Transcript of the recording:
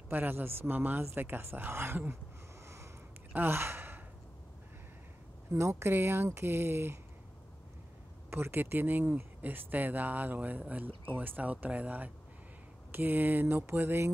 Para las mamás de casa. No crean que porque tienen esta edad o esta otra edad, que no pueden.